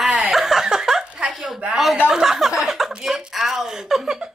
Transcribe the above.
Pack your bag. Oh, that was Get out.